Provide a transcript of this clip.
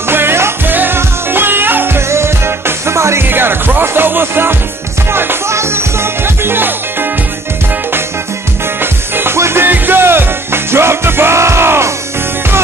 Well. Somebody here got a crossover or something? Somebody something, let me know. What they do? Drop the bomb.